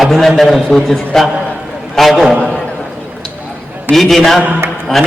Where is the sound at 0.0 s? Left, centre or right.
Centre.